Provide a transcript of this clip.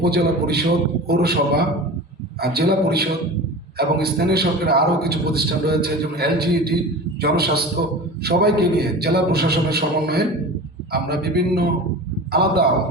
উপজেলা পরিষদ, পৌরসভা, জেলা পরিষদ এবং স্থানীয় সরকারের আরও কিছু প্রতিষ্ঠান রয়েছে, যেমন এলজিইডি, জনস্বাস্থ্য, সবাইকে নিয়ে জেলা প্রশাসনের সমন্বয়ে আমরা বিভিন্ন আলাদা।